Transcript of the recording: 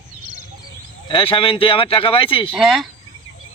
এ শামিন, তুই আমার টাকা পাইছিস? হ্যাঁ।